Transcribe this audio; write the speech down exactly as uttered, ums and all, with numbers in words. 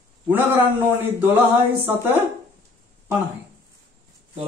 ගුණ කරන්න ඕනි දොළහයි සත පනහයි.